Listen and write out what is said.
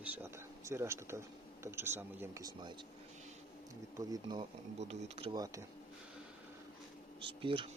Всі решта так же само ємкість мають. Відповідно, буду відкривати спір.